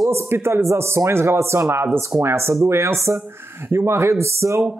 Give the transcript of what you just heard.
hospitalizações relacionadas com essa doença e uma redução